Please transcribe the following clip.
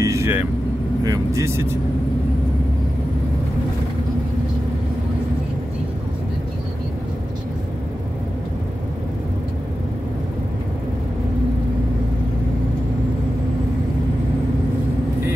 Въезжаем М10.